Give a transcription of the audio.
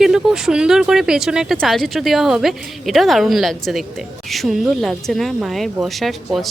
কিন্তু খুব সুন্দর করে পেছনে একটা চালচিত্র দেওয়া হবে, এটাও দারুণ লাগছে দেখতে। সুন্দর লাগছে না মায়ের বসার।